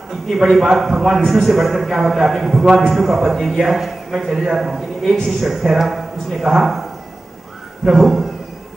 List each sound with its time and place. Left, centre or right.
0.1 s a man's voice: centre
7.8 s a man's voice: centre